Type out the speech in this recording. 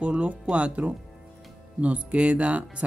Por los 4 nos queda,